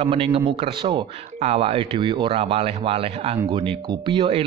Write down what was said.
Temene ngemu kersa, awake dhewe ora waleh-waleh anggone kupiya.